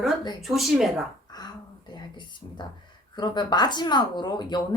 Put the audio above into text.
네. 조심해라. 아, 네, 알겠습니다. 그러면 마지막으로 연애.